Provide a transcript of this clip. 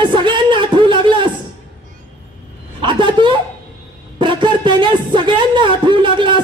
सगळ्यांना आठवू लागलास. आता तू प्रखरतेने सगळ्यांना आठवू लागलास.